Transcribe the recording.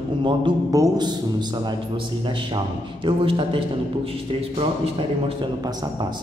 O modo bolso no celular de vocês da Xiaomi. Eu vou estar testando o Poco X3 Pro e estarei mostrando passo a passo.